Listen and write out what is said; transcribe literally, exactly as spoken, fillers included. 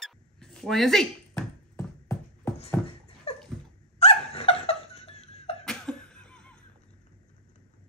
Y and Z.